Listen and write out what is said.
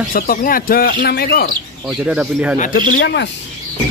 Stoknya ada 6 ekor. Oh, jadi ada pilihan ya? Ada pilihan, Mas.